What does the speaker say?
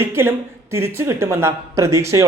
ഒരിക്കലും തിരിച്ചു കിട്ടുമെന്ന പ്രതീക്ഷയോടെ.